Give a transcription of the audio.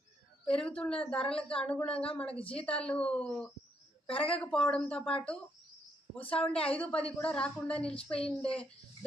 పెరుగుతున్న ధరలకు అనుగుణంగా మనకి జీతాలు పెరగకపోవడంతో పాటు వస్తా ఉండే 5-10 కూడా రాకుండా నిలిచిపోయిండే.